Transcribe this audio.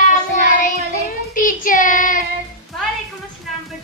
अस्सलाम टीचर। वालेकुम अस्सलाम।